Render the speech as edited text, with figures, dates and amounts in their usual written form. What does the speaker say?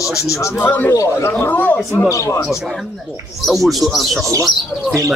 أول سؤال ان شاء الله فيما.